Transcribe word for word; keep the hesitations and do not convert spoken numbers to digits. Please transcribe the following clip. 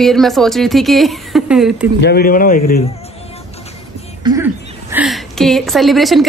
फिर मैं सोच रही थी कि क्या वीडियो बनाओ एक रील। कि सेलिब्रेशन।